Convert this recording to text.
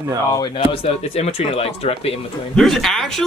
No. Oh, wait, no, it's in between your legs, directly in between. There's actually